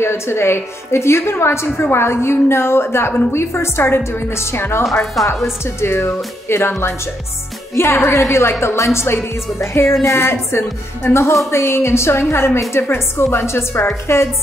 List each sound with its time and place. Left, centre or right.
0.0 s a woman's voice: left
5.2 s speech: centre
5.8 s a woman's voice: left
7.7 s a woman's voice: left